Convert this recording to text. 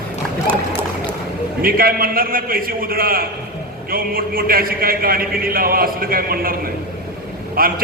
मी काय म्हणणार नाही पैसे उधळा किंवा मोठमोठे अशी काय गाणी बिणी लावा, असलं काय म्हणणार नाही. आमच्या.